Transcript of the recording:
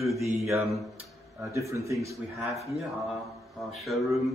The different things we have here, our showroom.